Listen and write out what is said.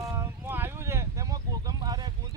માં આવ્યું છે તેમાં ગોગમ અરે ગુંદી.